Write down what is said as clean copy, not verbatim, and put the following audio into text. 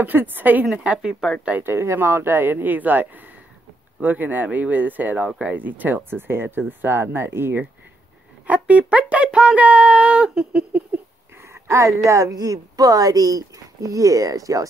I've been saying happy birthday to him all day, and he's like looking at me with his head all crazy. Tilts his head to the side in that ear. Happy birthday, Pongo! I love you, buddy. Yes, y'all.